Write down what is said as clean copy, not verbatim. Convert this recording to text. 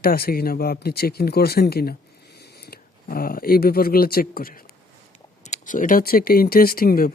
আছে কিনা বা আপনি চেক ইন করছেন কিনা, এই ব্যাপারগুলো চেক করে। সো এটা হচ্ছে একটা ইন্টারেস্টিং ব্যাপার।